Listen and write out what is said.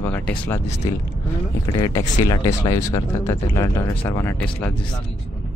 बघा, टेस्ला दिसतील इकडे. टॅक्सीला टेस्ला यूज करतात, तर त्याला सर्वांना टेस्ला दिसतील.